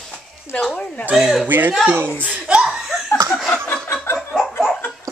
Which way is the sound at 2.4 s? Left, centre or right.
Centre.